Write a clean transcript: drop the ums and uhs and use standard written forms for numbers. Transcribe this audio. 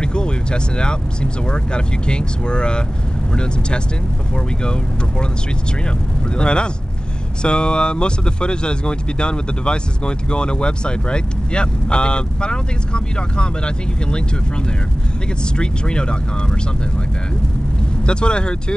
Pretty cool. We've tested it out. Seems to work. Got a few kinks. We're doing some testing before we go report on the streets of Torino for the Olympics. Right on. So most of the footage that is going to be done with the device is going to go on a website, right? Yep. But I don't think it's CommView.com, but I think you can link to it from there. I think it's streettorino.com or something like that. That's what I heard too.